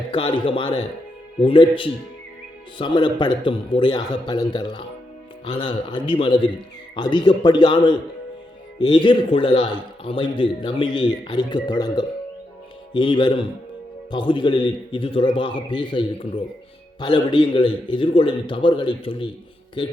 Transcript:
தற்காலிகமான உணர்ச்சி சமனப்படுத்தும் முறையாக பலன் தரலாம். ஆனால் அடிமனதில் அதிகப்படியான எதிர்கொள்ளலாய் அமைந்து நம்மையே அரிக்கத் தொடங்கும். இனிவரும் பகுதிகளில் இது தொடர்பாக பேச இருக்கின்றோம். பல விடயங்களை எதிர்கொள்ளின் தவறுகளை சொல்லி.